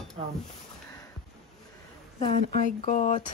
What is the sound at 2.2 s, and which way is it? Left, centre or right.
Speech, left.